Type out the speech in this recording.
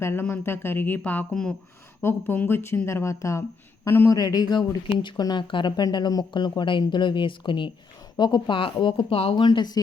బెల్లం అంతా కరిగి పాకము ఒక పొంగు వచ్చిన తర్వాత మనము రెడీగా ఉడికించుకున్న కరబెండల ముక్కలు కూడా ఇందులో వేసుకుని ఒక పావు గంట సేపు.